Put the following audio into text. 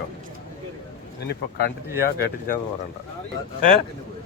ഇനിയിപ്പോ കണ്ടിട്ടില്ല കേട്ടിട്ടില്ല എന്ന് പറയണ്ട. ഏ?